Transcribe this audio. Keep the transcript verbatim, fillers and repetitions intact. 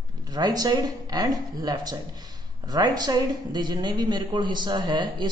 Right side and left side. Right side دے جنے وی میرے کول حصہ ہے، ایہہ۔